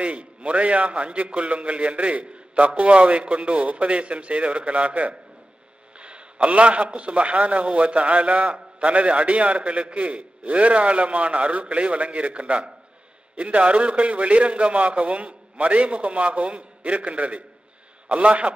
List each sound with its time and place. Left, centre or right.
0.0 s a man's voice: right